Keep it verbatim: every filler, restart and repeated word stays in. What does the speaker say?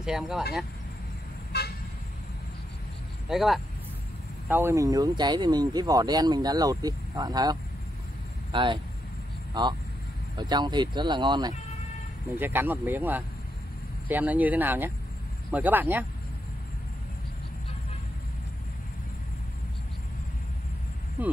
Xem các bạn nhé. Đấy các bạn, sau khi mình nướng cháy thì mình cái vỏ đen mình đã lột đi, các bạn thấy không? Đây. Đó, ở trong thịt rất là ngon này. Mình sẽ cắn một miếng và xem nó như thế nào nhé. Mời các bạn nhé.